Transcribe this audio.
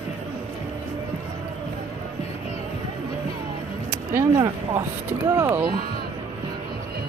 And they're off to go.